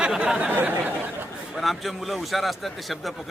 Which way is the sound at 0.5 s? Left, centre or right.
Right.